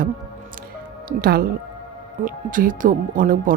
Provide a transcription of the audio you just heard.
ডাল যেহেতু অনেক বড়।